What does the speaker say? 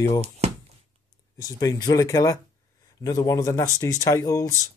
This has been Driller Killer, another one of the Nasties titles.